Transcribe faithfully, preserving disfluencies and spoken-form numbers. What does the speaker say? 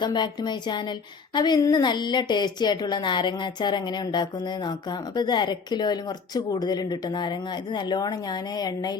Welcome back to my channel. അപ്പോൾ ഇന്ന് നല്ല ടേസ്റ്റി ആയിട്ടുള്ള നാരങ്ങാച്ചാർ എങ്ങനെ ഉണ്ടാക്കുന്നത് നോക്കാം. അപ്പോൾ ഇത് അര കിലോയിലും കുറച്ച് കൂടുതലുണ്ട് കേട്ടോ നാരങ്ങ. ഇത് നല്ലോണം ഞാൻ എണ്ണയിൽ.